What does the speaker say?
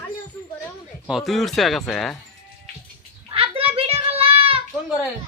ও তুই উঠছে গেছে। আব্দুল্লাহ ভিডিও করলাম। কোন ঘরে?